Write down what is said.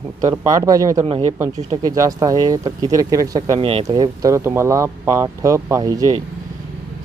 उत्तर पाठ पाहिजे मित्रांनो. हे 25% जास्त आहे तर किती टक्केपेक्षा कमी आहे? तर हे उत्तर तुम्हाला पाठ पाहिजे.